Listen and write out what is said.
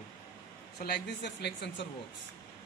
So like this the flex sensor works.